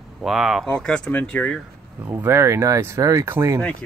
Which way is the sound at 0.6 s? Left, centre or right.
Centre.